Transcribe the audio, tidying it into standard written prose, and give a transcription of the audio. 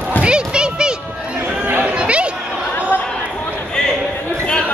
Feet, feet, feet! Feet!